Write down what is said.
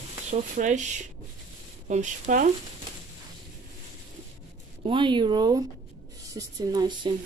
So fresh from Spar. €1.69.